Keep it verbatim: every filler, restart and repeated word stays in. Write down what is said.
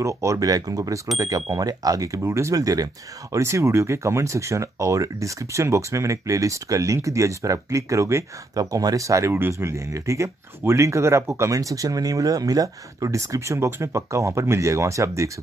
करो और bell icon को प्रेस करो ताकि आपको हमारे आगे के वीडियोस मिलते रहे। और इसी वीडियो के कमेंट सेक्शन और डिस्क्रिप्शन बॉक्स में मैंने एक प्लेलिस्ट का लिंक दिया, जिस पर आप क्लिक करोगे तो आपको हमारे सारे वीडियोस मिल जाएंगे, ठीक है। वो लिंक अगर आपको कमेंट सेक्शन में नहीं मिला मिला तो डिस्क्रिप्शन बॉक्स में पक्का वहां पर मिल जाएगा, वहां से आप देख सकते हो।